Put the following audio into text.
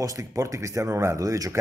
porti Cristiano Ronaldo, deve giocare.